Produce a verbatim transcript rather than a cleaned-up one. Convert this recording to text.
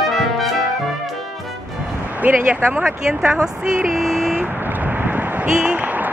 Miren, ya estamos aquí en Tahoe City. Y